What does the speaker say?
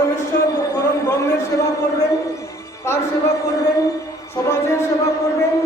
পরমেশ্বর পরম ব্রহ্মের সেবা করবেন, তার সেবা করবেন, সমাজের সেবা করবেন।